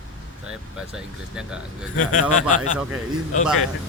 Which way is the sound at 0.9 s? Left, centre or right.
Centre.